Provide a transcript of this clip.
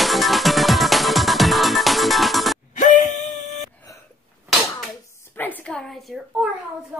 Guys, Spencer Guys here, or how's it